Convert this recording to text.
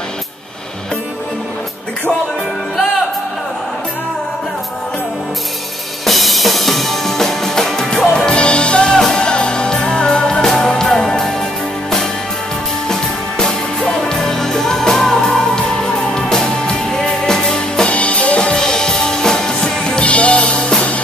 They call it love, love, love, love, love. They call it love, love, love, love, love. They call it love, yeah. Oh, see it love.